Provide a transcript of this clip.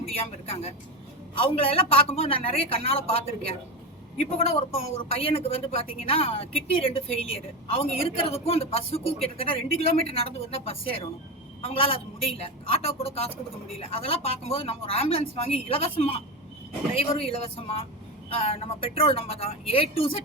முடியாமல் இருக்காங்க. அவங்களெல்லாம் பார்க்கும்போது நான் நிறைய கண்ணால் பார்த்துருக்கேன். இப்போ கூட ஒரு பையனுக்கு வந்து பார்த்தீங்கன்னா கிட்னி ரெண்டு ஃபெயிலியர். அவங்க இருக்கிறதுக்கும் அந்த பஸ்ஸுக்கும் கிட்டத்தட்ட 2 கிலோமீட்டர் நடந்து வந்தால் பஸ் ஏறணும். அவங்களால அது முடியல. ஆட்டோ கூட காசு கொடுக்க முடியல. அதெல்லாம் பார்க்கும்போது நம்ம ஒரு ஆம்புலன்ஸ் வாங்கி இலவசமா, டிரைவரும் இலவசமா, நம்ம பெட்ரோல் நம்ம தான், A to Z.